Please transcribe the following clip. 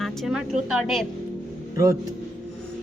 Chinma, truth or dare? Truth.